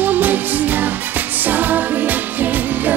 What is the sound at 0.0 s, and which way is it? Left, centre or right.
Music, right.